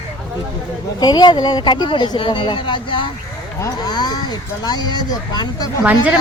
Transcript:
தெரியாதுல்ல, இதை கட்டி போட்டு வச்சிருக்காங்களா? ராஜா, இப்பெல்லாம் ஏது பணத்தை. வஞ்சர.